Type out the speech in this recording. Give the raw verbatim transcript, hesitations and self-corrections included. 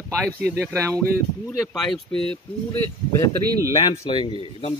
Pipes ये देख रहे होंगे, पूरे पाइप्स पे पूरे बेहतरीन लैंप्स लगेंगे एकदम।